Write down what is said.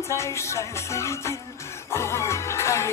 在山水间，花儿开。